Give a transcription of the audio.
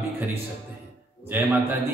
भी खरीद सकते हैं। जय माता दी।